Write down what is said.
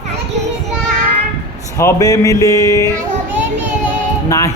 সবে মিলে।